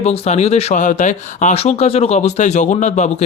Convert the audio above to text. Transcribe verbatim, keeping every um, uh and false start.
এবং স্থানীয়দের সহায়তায় আশঙ্কাজনক অবস্থায় জগন্নাথ বাবুকে।